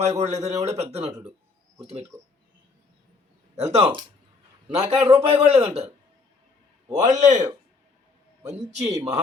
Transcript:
రూపాయి కూడా లేదనేవాడే పెద్ద నటుడు, గుర్తుపెట్టుకో. వెళ్తాం, నాకాడ రూపాయి కూడా లేదంటారు. వాళ్ళే మంచి మహా.